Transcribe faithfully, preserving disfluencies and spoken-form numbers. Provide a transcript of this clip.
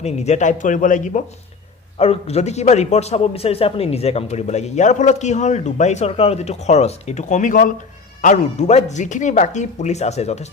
আপুনি নিজে টাইপ কৰিব লাগিব আৰু যদি কিবা ৰিপৰ্ট চাব বিচাৰিছে, আপুনি নিজে কাম কৰিব লাগে। ইয়াৰ ফলত কি হ'ল? ডুবাই চৰকাৰৰ যিটো খৰচ, এইটো কমি গ'ল আৰু ডুবাইত যিখিনি বাকী পুলিচ আছে যথেষ্ট।